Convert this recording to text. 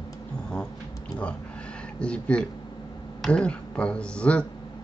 Ага, 2. И теперь R по Z.